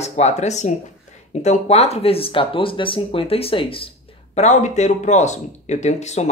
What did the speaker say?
4 é 5. Então, 4 vezes 14 dá 56. Para obter o próximo, eu tenho que somar.